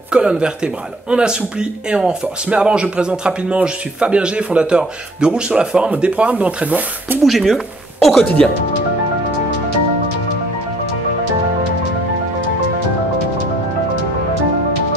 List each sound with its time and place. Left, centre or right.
0.1 s speech: right
7.2 s speech: centre
8.4 s speech: centre